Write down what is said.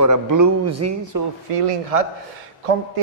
Oder bluesy, so Feeling hat, kommt die.